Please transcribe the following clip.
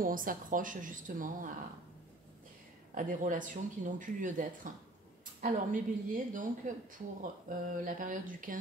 Où on s'accroche justement à des relations qui n'ont plus lieu d'être. Alors mes béliers, donc, pour la période du 15